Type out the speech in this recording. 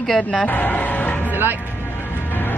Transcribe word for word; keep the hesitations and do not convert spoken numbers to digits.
Goodness. Is it like?